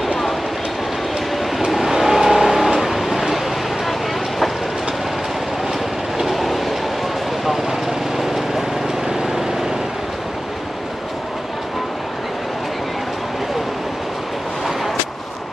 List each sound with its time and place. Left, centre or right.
1.7 s vehicle: centre
6.2 s train: centre
8.2 s a sound: centre
9.1 s vehicle: centre